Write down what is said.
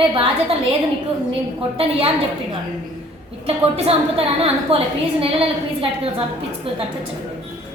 బాధ్యత లేదు నీకు, నేను కొట్టనియా అని చెప్పిండు వాడు. ఇట్లా కొట్టి చంపుతారని అనుకోలే. ఫీజు నెల నెల ఫీజు కట్టుకుని చంపించుకుని కట్టించుకుని.